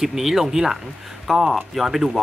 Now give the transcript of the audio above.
คลิปนี้ลงที่หลังก็ย้อนไปดู